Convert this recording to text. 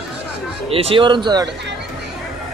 AC वरून चढ.